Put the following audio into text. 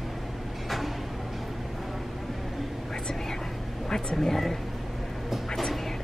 What's the matter? What's the matter? What's the matter?